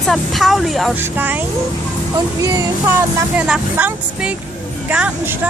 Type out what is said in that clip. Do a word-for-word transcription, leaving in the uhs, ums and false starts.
Sankt Pauli aussteigen und wir fahren nachher nach Wandsbek, Gartenstadt.